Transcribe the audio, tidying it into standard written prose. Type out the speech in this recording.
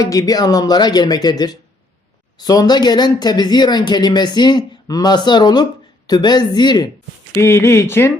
Gibi anlamlara gelmektedir. Sonda gelen tebziren kelimesi mastar olup tübezzir fiili için.